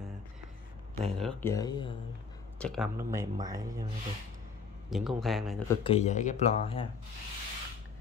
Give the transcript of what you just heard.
Này là rất dễ, chất âm nó mềm mại nha. Những con than này nó cực kỳ dễ ghép loa ha.